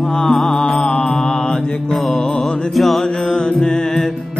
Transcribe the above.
আজ কোন চরণের।